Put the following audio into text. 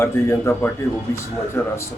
Bharatiya Janata party OBC Morcha రాష్ట్ర.